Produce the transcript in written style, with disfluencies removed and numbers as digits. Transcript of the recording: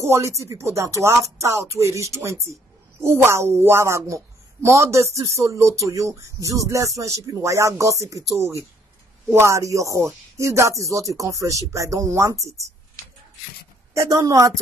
Quality people than to have tout wey reach 20. Uwa uwa vagbon. More they stoop so low to you, useless friendship in wire gossip itori. Wa ri. If that is what you call friendship, I don't want it. They don't know how to.